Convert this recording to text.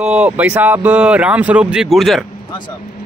तो भाई साहब राम स्वरूप जी गुर्जर। हाँ साहब।